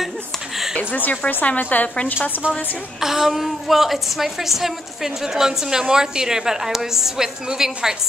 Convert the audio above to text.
Is this your first time at the Fringe Festival this year? Well, it's my first time with the Fringe with Lonesome No More Theater, but I was with Moving Parts.